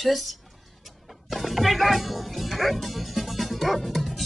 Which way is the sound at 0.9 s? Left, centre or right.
Centre.